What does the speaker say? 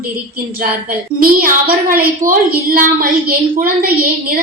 கொண்டிருக்கின்றார்கள். நீ அவர்களைப் போல் இல்லாமல் என் குழந்தையே.